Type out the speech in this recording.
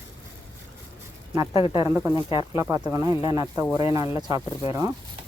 நத்தைக்கிட்ட இருந்து கொஞ்சம் கேர்ஃபுல்லாக பார்த்துக்கணும், இல்லை நத்தை ஒரே நாளில் சாப்பிட்டுட்டு போயிடும்.